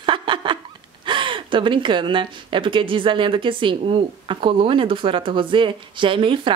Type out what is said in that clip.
Tô brincando, né? É porque diz a lenda que assim, a colônia do Floratta Rosé já é meio fraca.